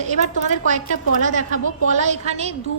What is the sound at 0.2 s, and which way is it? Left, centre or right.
A woman's voice, right.